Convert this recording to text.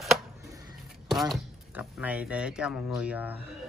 Rồi, cặp này để cho mọi người.